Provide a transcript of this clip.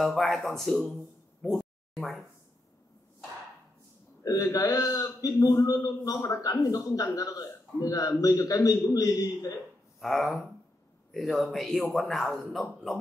Vai toàn xương bún mày. Cái pitbull nó mà nó cắn thì nó không dằn ra đâu rồi ạ. Nên là mình được cái mình cũng lì lì thế. Thế rồi mày yêu con nào nó.